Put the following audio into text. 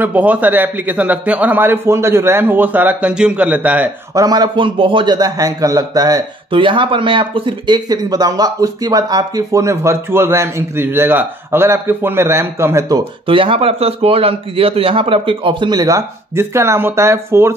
बहुत सारे एप्लीकेशन रखते हैं और हमारे फोन का जो रैम है वो सारा कंज्यूम कर लेता है और हमारा फोन बहुत ज्यादा हैंग करने लगता है। तो यहाँ पर मैं आपको सिर्फ एक सेटिंग बताऊंगा, उसके बाद आपके फोन में virtual RAM increase हो जाएगा अगर आपके फोन में रैम कम है तो। यहाँ पर आप थोड़ा स्क्रॉल डाउन कीजिएगा तो यहाँ पर आपको एक ऑप्शन मिलेगा जिसका नाम होता है फोर्स।